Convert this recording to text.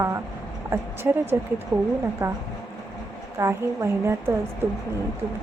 आश्चर्यचकित होऊ नका. काही महिन्यांतच तुम्ही.